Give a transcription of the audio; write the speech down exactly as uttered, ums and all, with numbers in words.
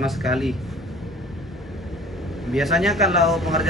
Sekali. Biasanya kalau pengerjaan